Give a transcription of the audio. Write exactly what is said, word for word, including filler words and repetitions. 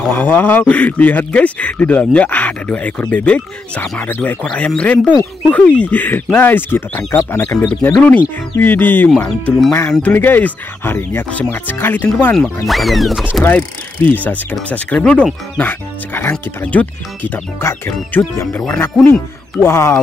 Wow, wow, lihat guys, di dalamnya ada dua ekor bebek sama ada dua ekor ayam rembo. Wuhui, nice, kita tangkap anakan bebeknya dulu nih. Widih, mantul-mantul nih guys. Hari ini aku semangat sekali teman-teman. Makanya kalian belum subscribe, bisa subscribe subscribe dulu dong. Nah, sekarang kita lanjut, kita buka kerucut yang berwarna kuning. Wow.